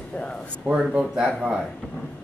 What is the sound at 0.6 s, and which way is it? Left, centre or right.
Speech, centre.